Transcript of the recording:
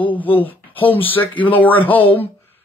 Little homesick, even though we're at home.